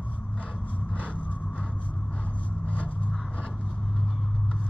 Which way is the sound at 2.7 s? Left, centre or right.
Left.